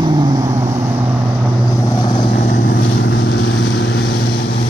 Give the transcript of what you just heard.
(no speech)